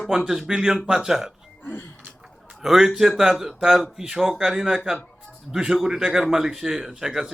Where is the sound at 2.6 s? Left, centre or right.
Centre.